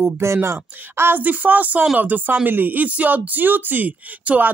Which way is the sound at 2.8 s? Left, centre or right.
Right.